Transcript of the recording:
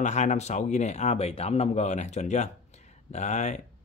Là 256 GB này, A785G này, chuẩn chưa? Đấy.